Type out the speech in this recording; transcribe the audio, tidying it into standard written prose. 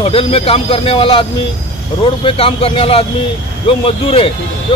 Hotel में काम करने वाला आदमी, रोड पे काम करने वाला आदमी, जो मजदूर है, जो।